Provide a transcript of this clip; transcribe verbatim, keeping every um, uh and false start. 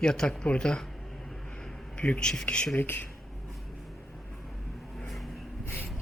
Yatak burada. Büyük çift kişilik.